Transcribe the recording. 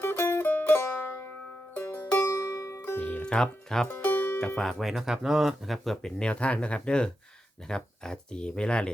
นี่แหละครับครับก็ฝากไว้เนาะครับเนาะนะครับ เพื่อเป็นแนวทางนะครับเด้อนะครับอาจจะเวลาเล่น